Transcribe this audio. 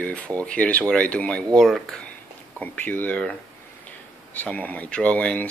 Beautiful. Here is where I do my work, computer, some of my drawings.